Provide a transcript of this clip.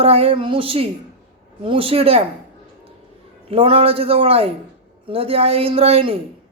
आहे मुशी, मुशी डॅम लोणावळ्याच्या जवळ आहे. नदी आहे इंद्रायणी.